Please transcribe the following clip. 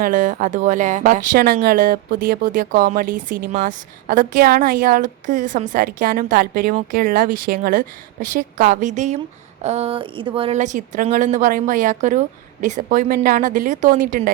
അതുപോലെ ഭക്ഷണങ്ങൾ, പുതിയ പുതിയ കോമഡി സിനിമാസ്, അതൊക്കെയാണ് അയാൾക്ക് സംസാരിക്കാനും താല്പര്യമൊക്കെയുള്ള വിഷയങ്ങൾ. പക്ഷേ കവിതയും ഇതുപോലുള്ള ചിത്രങ്ങളെന്ന് പറയുമ്പോൾ അയാൾക്കൊരു ഡിസപ്പോയിൻമെന്റാണ് അതിൽ തോന്നിയിട്ടുണ്ടായിരുന്നത്.